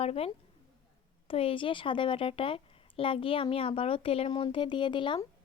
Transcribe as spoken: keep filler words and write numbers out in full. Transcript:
পারবেন। তো এই যে সাদা ব্যাটারটা লাগিয়ে আমি আবারও তেলের মধ্যে দিয়ে দিলাম।